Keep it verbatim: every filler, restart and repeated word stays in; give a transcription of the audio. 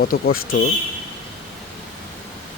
কত কষ্ট।